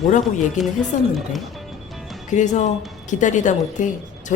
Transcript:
뭐라고 얘기는 했었는데. 그래서 기다리다 못해.